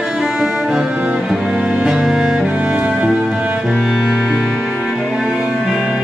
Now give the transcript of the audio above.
(no speech)